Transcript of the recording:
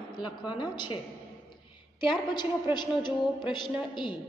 લખવાના છે. ત્યાર પછીનો પ્રશ્ન જુઓ, પ્રશ્ન ઈ.